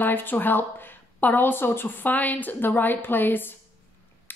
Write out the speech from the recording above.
Life to help, but also to find the right place.